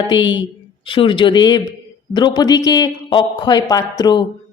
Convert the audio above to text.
সূর্যদেব দ্রৌপদীকে অক্ষয় পাত্র।